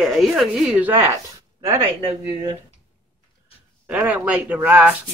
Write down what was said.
Yeah, you don't use that. That ain't no good. That don't make the rice.